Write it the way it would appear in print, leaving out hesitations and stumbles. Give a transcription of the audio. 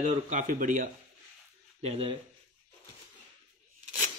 और काफ़ी बढ़िया लेदर है।